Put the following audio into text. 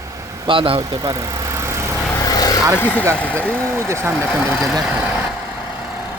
বাধা হতে পারে। আর কিছু গাছ আছে ওই যে সামনে আপনাদেরকে দেখাই।